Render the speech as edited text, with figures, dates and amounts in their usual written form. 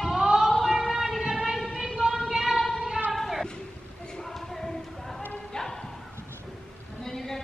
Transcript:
All the way around, you got a nice big long gallop to the officer. That way? Yep. And then you're going to